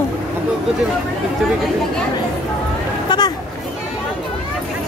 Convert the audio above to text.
Ako din. Picture. Papa.